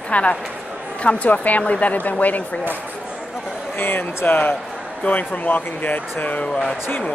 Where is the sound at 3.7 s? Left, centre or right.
Left.